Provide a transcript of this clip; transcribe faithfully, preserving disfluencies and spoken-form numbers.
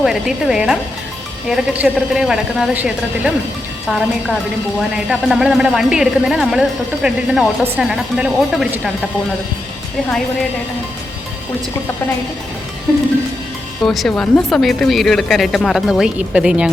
വരുത്തിയിട്ട് വേണം ഏതൊക്കെ ക്ഷേത്രത്തിലെ വടക്കുന്നാഥ ക്ഷേത്രത്തിലും പാറമേക്കാവിലും പോകാനായിട്ട്. അപ്പം നമ്മൾ നമ്മുടെ വണ്ടി എടുക്കുന്നതിന് നമ്മൾ തൊട്ട് ഫ്രണ്ടിൽ തന്നെ ഓട്ടോ സ്റ്റാൻഡാണ്. അപ്പം എന്തായാലും ഓട്ടോ പിടിച്ചിട്ടാണ് കേട്ടോ പോകുന്നത്. ഒരു ഹായ് പറയായിട്ടാ, കുളിച്ച് കുട്ടപ്പനായിട്ട്. പക്ഷെ വന്ന സമയത്ത് വീഡിയോ എടുക്കാനായിട്ട് മറന്നുപോയി. ഇപ്പം ഞാൻ.